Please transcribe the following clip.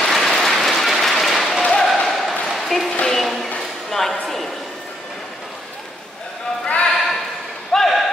15-19.